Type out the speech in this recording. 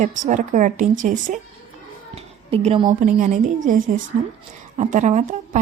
Steps వరకు కట్టించేసి విగ్రహం opening అనేది చేసేసినాం. ఆ తర్వాత.